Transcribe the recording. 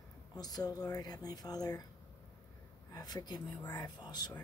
Also, Lord, Heavenly Father, forgive me where I fall short.